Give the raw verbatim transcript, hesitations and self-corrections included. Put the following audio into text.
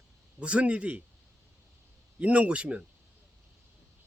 무슨 일이 있는 곳이면.